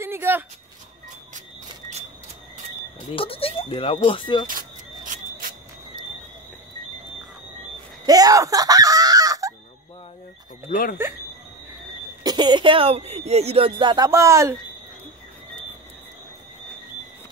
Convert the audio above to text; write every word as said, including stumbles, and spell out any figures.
Nigga. De la boss yo. Yeah. Blur. Yeah, you don't that a ball.